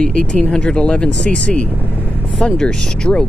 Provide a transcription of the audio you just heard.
The 1811cc Thunderstroke.